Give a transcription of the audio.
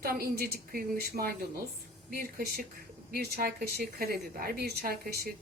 Tam incecik kıyılmış maydanoz, 1 çay kaşığı karabiber, 1 çay kaşığı